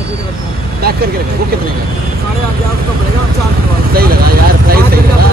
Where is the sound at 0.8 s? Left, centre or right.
Right.